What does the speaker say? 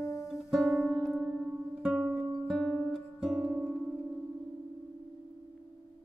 (no speech)